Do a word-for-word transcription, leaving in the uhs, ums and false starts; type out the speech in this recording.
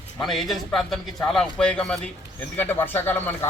మన ఏజెన్సీ ప్రాంతానికి చాలా ఉపయోగం అది. ఎందుకంటే వర్షాకాలం మనకు.